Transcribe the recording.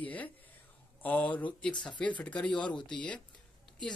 है और एक सफ़ेद फिटकरी और होती है। तो इस